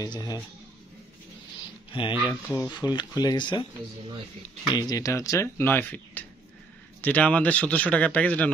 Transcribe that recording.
এই যে হ্যাঁ হ্যাঁ, এই যে ফুল খুলে গেছে। এই যে এটা হচ্ছে 9 ফিট, যেটা আমাদের 1700 টাকা প্যাকেজ, এটা।